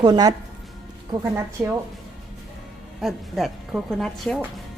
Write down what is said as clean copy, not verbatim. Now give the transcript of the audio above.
Coconut shell, that coconut shell.